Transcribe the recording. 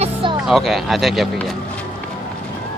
Okay, I take your picture.